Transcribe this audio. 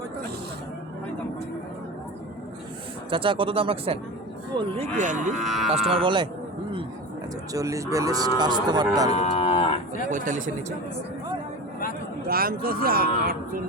চাচা, কত দাম রাখছেন? 40-42। কাস্টমার বলে? আচ্ছা, 40-42 কাস্টমার টার্গেট, 45-এর নিচে। দাম চাচ্ছি 48।